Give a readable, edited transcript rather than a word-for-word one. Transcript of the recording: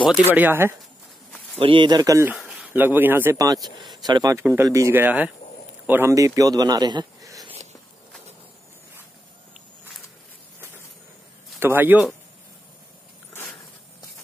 बहुत ही बढ़िया है। और ये इधर कल लगभग यहाँ से 5-5.5 कुंटल बीज गया है और हम भी प्योद बना रहे हैं। तो भाइयों।